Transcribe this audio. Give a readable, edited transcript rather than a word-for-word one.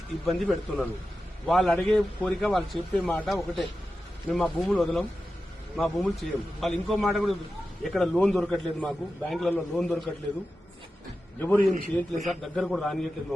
ఇబ్బంది పెడుతున్నారు. వాళ్ళు అడిగే కోరిక, వాళ్ళు చెప్పే మాట ఒకటే, మేము మా భూములు వదలం, మా భూములు చేయం. వాళ్ళు ఇంకో మాట కూడా, ఎక్కడ లోన్ దొరకట్లేదు మాకు, బ్యాంకులలో లోన్ దొరకట్లేదు, ఎవరు ఏం చేయట్లేదు సార్, దగ్గర కూడా రానియట్లేదు.